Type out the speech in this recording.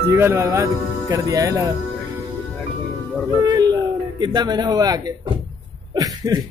जीवन बर्बाद कर दिया है ना। कितना महीना हुआ आके?